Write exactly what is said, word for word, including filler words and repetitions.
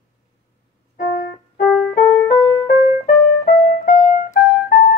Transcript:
(no speech)